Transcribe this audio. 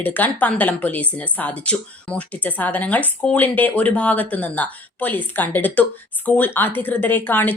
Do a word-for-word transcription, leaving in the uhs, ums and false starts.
എടുക്കാൻ പന്തളം പോലീസിന് സാധിച്ചു. മോഷ്ടിച്ച സാധനങ്ങൾ സ്കൂളിന്റെ ഒരു ഭാഗത്തു നിന്ന് പോലീസ് കണ്ടെടുത്തു. സ്കൂൾ അധികൃതരെ കാണിച്ചു.